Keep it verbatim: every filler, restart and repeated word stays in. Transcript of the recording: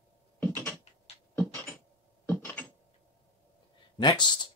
Next,